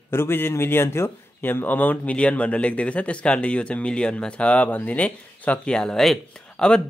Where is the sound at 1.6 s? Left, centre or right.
Left.